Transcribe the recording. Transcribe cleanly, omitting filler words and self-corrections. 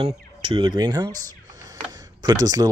To the greenhouse. Put this little